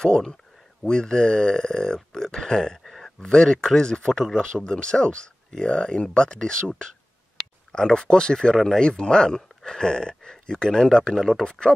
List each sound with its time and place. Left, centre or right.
0.0 s speech: centre
2.8 s a sound: centre
3.2 s speech: centre
7.7 s speech: centre